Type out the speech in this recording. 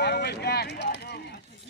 All the way back.